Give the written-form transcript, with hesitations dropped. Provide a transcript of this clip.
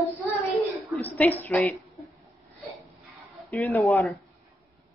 I'm swimming. You stay straight. You're in the water.